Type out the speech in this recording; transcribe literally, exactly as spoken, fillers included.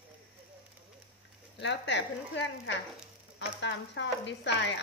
แล้วแต่เพื่อนๆค่ะ เอาตามชอบดีไซน์